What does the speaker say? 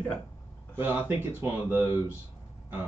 Yeah. Well, I think it's one of those.